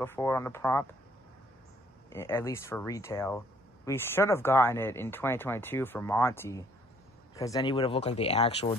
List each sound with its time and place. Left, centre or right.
0.0 s speech: centre
2.0 s speech: centre